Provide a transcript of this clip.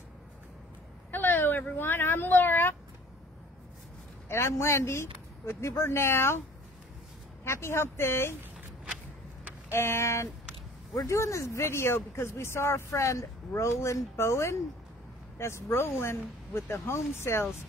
Hello, everyone. I'm Laura. And I'm Wendy with Newburgh Now. Happy Hump Day. And we're doing this video because we saw our friend Roland Bowen. That's Roland with the home sales.